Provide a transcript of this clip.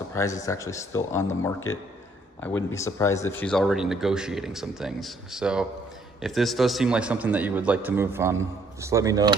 Surprised it's actually still on the market. I wouldn't be surprised if she's already negotiating some things. So if this does seem like something that you would like to move on, just let me know.